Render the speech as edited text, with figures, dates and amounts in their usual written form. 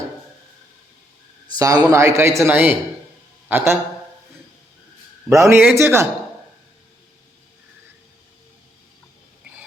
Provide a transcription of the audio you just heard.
सांगून ऐकायचं नाही. आता ब्राउनी यायचे का?